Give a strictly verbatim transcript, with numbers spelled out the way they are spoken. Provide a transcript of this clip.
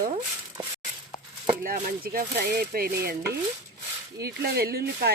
ఇలా మంచిగా ఫ్రై అయిపోయినాయండి. వీటిలో వెల్లుల్లిపాయ.